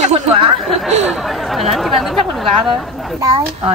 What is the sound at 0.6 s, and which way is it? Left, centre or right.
Speech, centre.